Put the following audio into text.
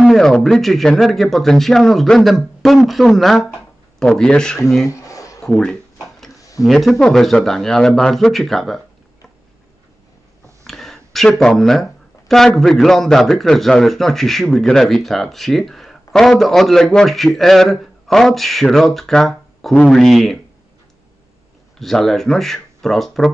Obliczyć energię potencjalną względem punktu na powierzchni kuli. Nietypowe zadanie, ale bardzo ciekawe. Przypomnę, tak wygląda wykres zależności siły grawitacji od odległości r od środka kuli. Zależność wprost.